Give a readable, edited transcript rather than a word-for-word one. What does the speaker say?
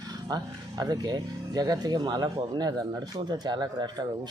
ಅದಕ್ಕೆ ಜಗತ್ತಿಗೆ ಮಾಲಕ ಒಬ್ಬನೇ ಅದ, ನಡೆಸುವಂಥ ಚಾಲಕರು ಅಷ್ಟೇ.